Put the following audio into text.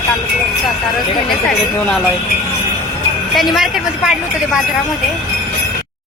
आता रस घेण्यासाठी. घेऊन आलाय. त्यांनी मार्केटमध्ये पाडलं होतं ते बाजारामध्ये.